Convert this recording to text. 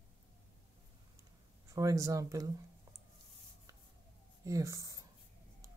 For example, if